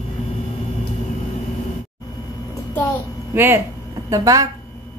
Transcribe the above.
Where? At the back?